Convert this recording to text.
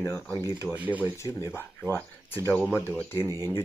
ན་ཨང་ཀི་དུ་བ་སླེབས་དགོས་ཀྱི་མེད་པ་རེད་བ། འཛིན་གྲྭ་འོག་མ་དུ་བ་དེ་ནས་ཡིན་རྒྱུ།